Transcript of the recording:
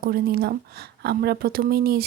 করে নিলাম। আমরা প্রথমেই নিয়ে।